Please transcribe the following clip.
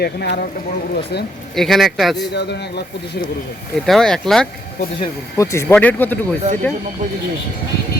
এখানে আরো একটা বড় গরু আছে। এখানে একটা আছে। এটা ধরেন 1,25,000 গরু ভাই। এটাও 1 লাখ 25-এর গরু। 25। বডি ওয়েট কতটুকু হয়েছে এটা? 290 কেজি হয়েছে।